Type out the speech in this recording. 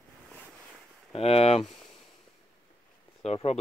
So I probably